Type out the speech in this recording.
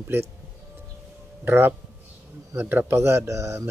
Complete drop. Na-drop agad.